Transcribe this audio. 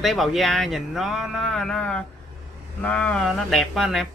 Tế bào da nhìn nó đẹp á anh em.